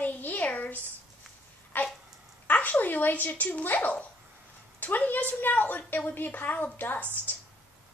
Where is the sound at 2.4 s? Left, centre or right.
Left.